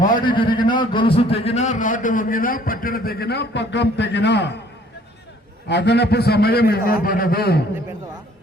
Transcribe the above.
Body విరిగినా, గొలుసు తెగినా, rod వంగినా, పట్టెడ తెగినా, పగ్గం తెగినా అదనపు సమయం ఇవ్వబడదు.